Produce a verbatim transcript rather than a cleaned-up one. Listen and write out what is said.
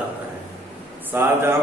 आता है। शाहजहां।